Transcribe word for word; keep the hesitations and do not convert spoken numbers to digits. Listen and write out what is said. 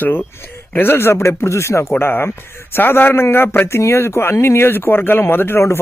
Results అప్పుడు ఎప్పుడు చూసినా కూడా సాధారణంగా ప్రతి నియోజక అన్ని నియోజకవర్గాలు మొదటి రౌండ్.